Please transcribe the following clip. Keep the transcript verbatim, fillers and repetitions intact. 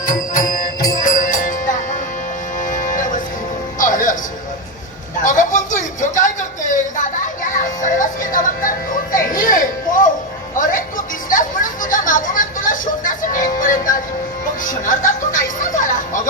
दादा, नमस्कार. आहे आशीर्वाद. अगं, पण तू इथं काय करते? दादा, याला सर्वस्वी जबाबदार तूच आहे. मी आहे? हो. अरे, तू दिसलास म्हणून तुझ्या मागोमाग तुला शोधण्यासाठी इथपर्यंत आली, मग क्षणार्धात तू नाहीसा झाला. अगं.